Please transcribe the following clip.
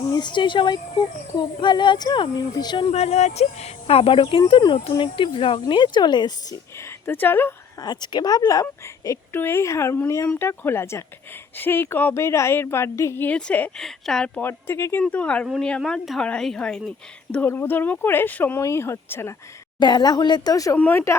নিশ্চয়ই সবাই খুব খুব ভালো আছো, আমিও ভীষণ ভালো আছি। আবারও কিন্তু নতুন একটি ব্লগ নিয়ে চলে এসেছি। তো চলো আজকে ভাবলাম একটু এই হারমোনিয়ামটা খোলা যাক। সেই কবে রায়ের বার্থডে গিয়েছে, তারপর থেকে কিন্তু হারমোনিয়াম আর ধরাই হয়নি। ধরবো ধরবো করে সময়ই হচ্ছে না। বেলা হলে তো সময়টা।